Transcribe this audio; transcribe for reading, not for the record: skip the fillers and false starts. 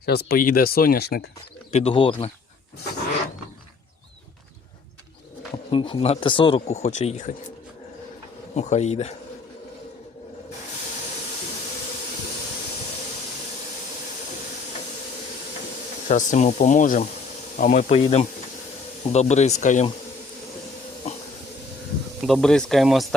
Зараз поїде соняшник підгорне. На Т-40 хоче їхати. Ну, хай їде. Зараз йому поможемо, а ми поїдемо добризкаємо. Добризкаємо.